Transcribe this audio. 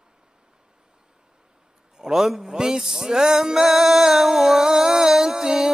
رب السماوات.